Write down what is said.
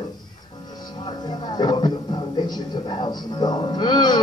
There will be a foundation to the house of God.